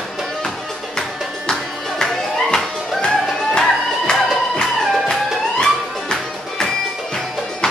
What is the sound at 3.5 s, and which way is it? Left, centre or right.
Music, centre.